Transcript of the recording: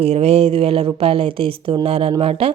25,000 రూపాయలు అయితే ఇస్తున్నారనమాట.